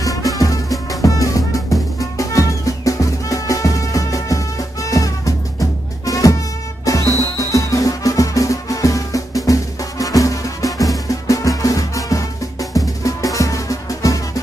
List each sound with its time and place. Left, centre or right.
0.0 s music: left